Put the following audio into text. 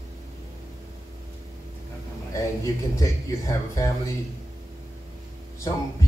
And you have a family. Some